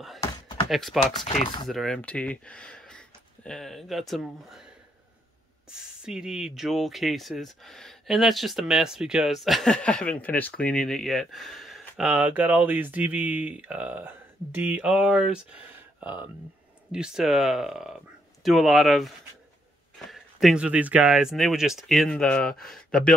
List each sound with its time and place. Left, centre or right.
0.2 s a sound: centre
0.7 s speech: centre
1.1 s speech: left
1.7 s speech: centre
5.7 s speech: centre